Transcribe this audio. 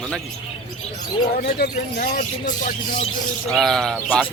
নাকি? ও অনেকে নেওয়ার জন্য, পাখি নেওয়ার জন্য। হ্যাঁ, পাখি।